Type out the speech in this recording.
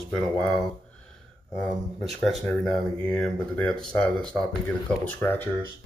It's been a while. Been scratching every now and again, but today I decided to stop and get a couple scratchers.